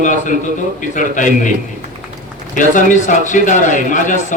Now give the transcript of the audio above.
असेल तर तो पिचडताईंनी. याचा मी साक्षीदार आहे. माझ्या.